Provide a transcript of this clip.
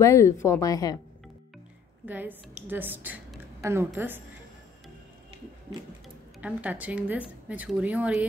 Well for my hair. Guys, just a notice, I am touching this, मैं छू रही हूँ और ये।